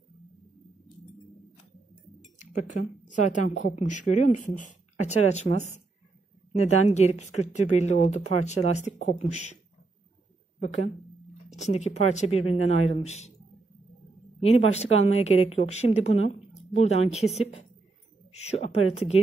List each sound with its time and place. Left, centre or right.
2.3 s clink: left
3.1 s a woman's voice: left
6.5 s speech: left
11.5 s speech: left
14.4 s speech: left
18.3 s speech: left